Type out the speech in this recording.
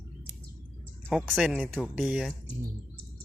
6 เซนนี่ถูกดีอะ